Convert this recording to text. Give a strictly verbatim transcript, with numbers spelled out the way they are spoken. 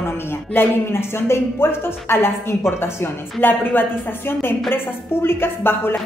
La eliminación de impuestos a las importaciones, la privatización de empresas públicas bajo la